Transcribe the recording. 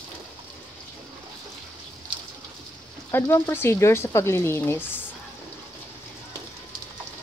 Ano bang procedure sa paglilinis?